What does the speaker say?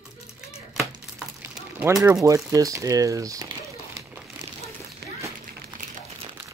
Wonder what this is.